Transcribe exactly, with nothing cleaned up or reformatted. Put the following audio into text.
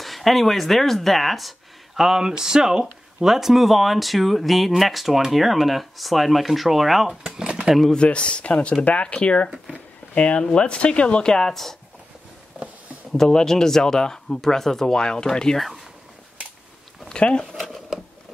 Anyways, there's that. Um, so let's move on to the next one here. I'm gonna slide my controller out and move this kind of to the back here. And let's take a look at The Legend of Zelda Breath of the Wild right here. Okay.